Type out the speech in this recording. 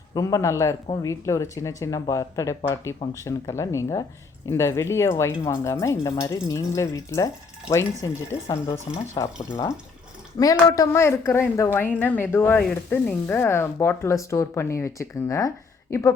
ரொம்ப நல்லா இருக்கும். வீட்டில் ஒரு சின்ன சின்ன பர்த்டே பார்ட்டி ஃபங்க்ஷனுக்கெல்லாம் நீங்கள் இந்த வெளியே ஒயின் வாங்காமல் இந்த மாதிரி நீங்களே வீட்டில் ஒயின் செஞ்சுட்டு சந்தோஷமாக சாப்பிடலாம். மேலோட்டமாக இருக்கிற இந்த ஒயினை மெதுவாக எடுத்து நீங்கள் பாட்டிலில் ஸ்டோர் பண்ணி வச்சுக்கோங்க. இப்போ.